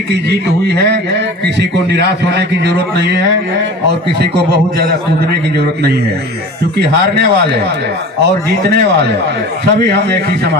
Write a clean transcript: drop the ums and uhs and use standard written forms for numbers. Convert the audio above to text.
की जीत हुई है, किसी को निराश होने की जरूरत नहीं है और किसी को बहुत ज्यादा कूदने की जरूरत नहीं है, क्योंकि हारने वाले और जीतने वाले सभी हम एक ही समाज।